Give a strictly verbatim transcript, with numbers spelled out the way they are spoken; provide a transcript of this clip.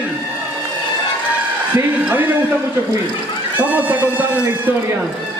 Sí, a mí me gusta mucho Queen. Vamos a contarles la historia.